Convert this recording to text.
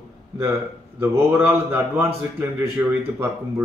இந்த ஓவரால் இந்த advance decline ratio வைத்து பார்க்கும்.